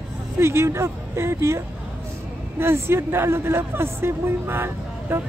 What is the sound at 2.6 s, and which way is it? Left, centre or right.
A woman's voice, right.